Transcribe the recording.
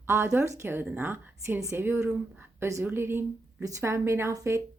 A4 kağıdına seni seviyorum, özür dilerim, lütfen beni affet.